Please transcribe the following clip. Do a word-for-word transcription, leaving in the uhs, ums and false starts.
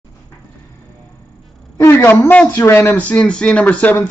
Here we go, multi-random C N C number seven.